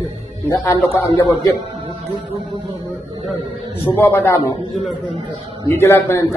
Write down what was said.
Nga ànd ko ak njaboot gépp. Su booba daanoo, ñu jëlaat beneen.